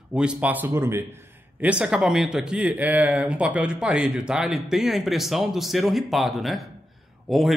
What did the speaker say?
o espaço gourmet. Esse acabamento aqui é um papel de parede, tá? Ele tem a impressão do ser um ripado, né? Ou